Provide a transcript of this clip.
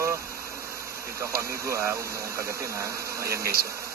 Dito ako, amigo, ha. Huwag mo akong kagatin, ha. Ayan, guys, oh.